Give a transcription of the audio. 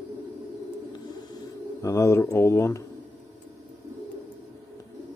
Another old one.